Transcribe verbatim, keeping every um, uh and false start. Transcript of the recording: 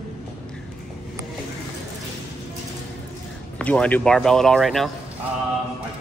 Did you want to do barbell at all right now? Um,